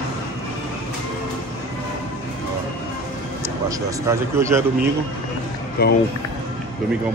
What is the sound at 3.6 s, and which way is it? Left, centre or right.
Speech, centre.